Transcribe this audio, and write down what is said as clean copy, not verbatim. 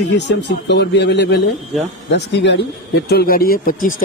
देखिए same seat cover भी available है। 10 की गाड़ी, पेट्रोल गाड़ी है, 25।